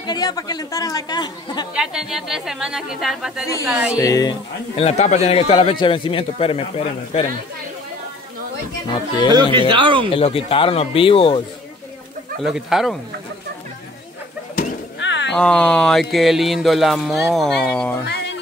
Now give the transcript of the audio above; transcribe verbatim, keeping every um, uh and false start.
Quería para calentar la cara. Ya tenía tres semanas quizás el pastel sí. Estaba ahí. Sí. En la tapa tiene que estar la fecha de vencimiento. Espéreme, espéreme, espéreme. No tiene. Se lo quitaron. Se lo quitaron los vivos. Se lo quitaron. Ay, qué lindo el amor.